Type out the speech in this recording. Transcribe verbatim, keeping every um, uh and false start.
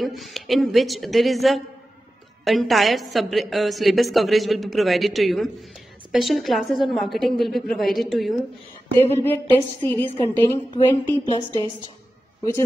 In which there is a entire sub, uh, syllabus coverage will be provided to you. Special classes on marketing will be provided to you. There will be a test series containing twenty plus tests, which is